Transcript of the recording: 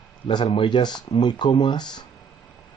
Las almohadillas muy cómodas.